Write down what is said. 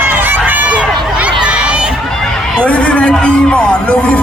เฮ้ยพี่แม็กมีหมอนลูกพี่